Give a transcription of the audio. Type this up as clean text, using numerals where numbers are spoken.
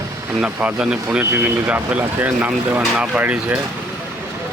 એમના ફાધરની પુણ્યતિથિ નિમિત્તે આપેલા છે. નામ દેવા ના પાડી છે.